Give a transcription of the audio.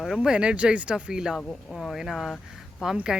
ரொம்ப எனர்ஜைஸ்டாக ஃபீல் ஆகும். ஏன்னா பாம்.